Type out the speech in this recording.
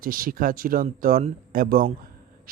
শিখা চিরন্তন এবং।